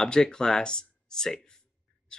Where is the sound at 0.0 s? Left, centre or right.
Centre.